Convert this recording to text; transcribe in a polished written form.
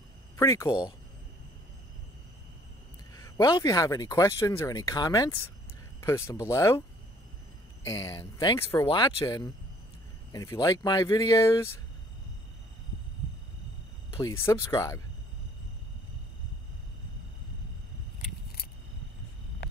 Pretty cool. Well, if you have any questions or any comments, post them below. And thanks for watching. And if you like my videos, please subscribe.